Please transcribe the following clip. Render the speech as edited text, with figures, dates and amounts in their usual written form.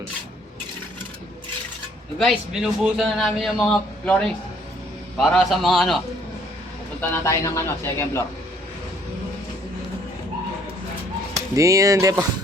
So guys, binubuhusan na namin yung mga floorings para sa mga ano. Pupunta na tayo ng ano, second floor. Di yan, di pa.